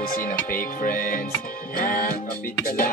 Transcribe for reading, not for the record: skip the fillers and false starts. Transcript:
Tapusin ang fake friends. Kapit ka lang.